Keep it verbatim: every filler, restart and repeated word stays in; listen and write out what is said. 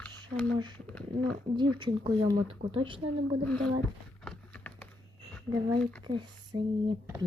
Що може? Ну, дівчинку йому таку точно не будемо давати. Давайте синє.